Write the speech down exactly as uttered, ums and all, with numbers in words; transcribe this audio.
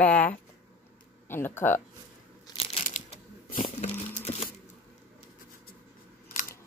Bath and the cup.